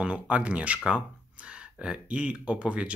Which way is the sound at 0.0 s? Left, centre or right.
Right.